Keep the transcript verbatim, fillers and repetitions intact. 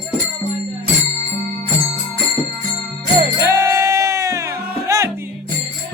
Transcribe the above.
रती.